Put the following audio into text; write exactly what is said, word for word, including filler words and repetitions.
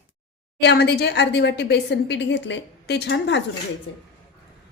यामध्ये जे अर्धी वाटी बेसन पीठ घेतले ते छान भाजून घ्यायचे.